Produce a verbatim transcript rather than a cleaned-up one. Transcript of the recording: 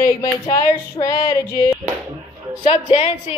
My entire strategy. Stop dancing.